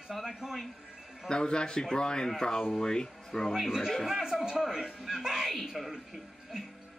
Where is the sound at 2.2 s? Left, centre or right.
Centre.